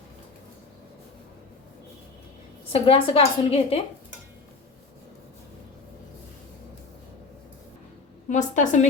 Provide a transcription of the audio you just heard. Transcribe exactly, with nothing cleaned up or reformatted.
सगळं असं घासून घेते. मस्त असं.